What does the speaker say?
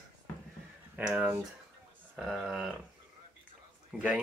And game.